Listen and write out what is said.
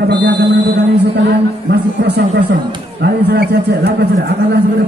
Babak yang akan menentukan ini sekalian masih 0-0. Kali ini sudah Cece lakukan sudah akan langsung ke depan.